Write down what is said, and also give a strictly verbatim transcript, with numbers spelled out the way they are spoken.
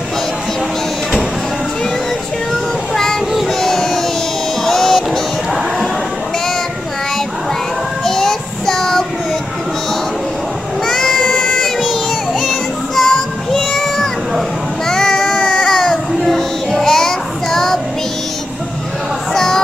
Good to me. True, true friend with me. Now my friend is so good to me. Mommy is so cute. Mommy is so big. So.